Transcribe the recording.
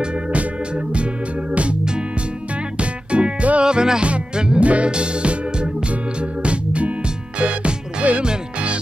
Love and happiness. But wait a minute.